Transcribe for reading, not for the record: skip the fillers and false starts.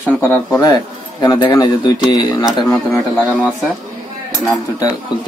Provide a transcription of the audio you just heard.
করার পরে এখানে দেখেন এই যে দুইটি নাটের মাধ্যমে এটা লাগানো আছে, নাট দুইটা খুলতে।